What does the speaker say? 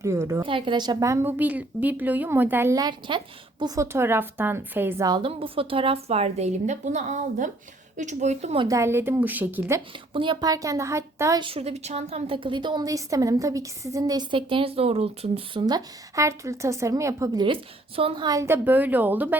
Evet arkadaşlar, ben bu bibloyu modellerken bu fotoğraftan feyz aldım. Bu fotoğraf vardı elimde. Bunu aldım. 3 boyutlu modelledim bu şekilde. Bunu yaparken de hatta şurada bir çantam takılıydı. Onu da istemedim. Tabii ki sizin de istekleriniz doğrultusunda her türlü tasarımı yapabiliriz. Son halde böyle oldu. Ben